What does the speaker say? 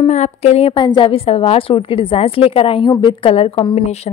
मैं आपके लिए पंजाबी सलवार सूट के डिज़ाइंस लेकर आई हूँ with colour combination.